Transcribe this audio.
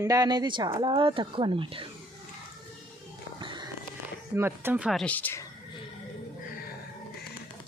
ఎండ అనేది చాలా తక్కువ అనమాట. మొత్తం ఫారెస్ట్.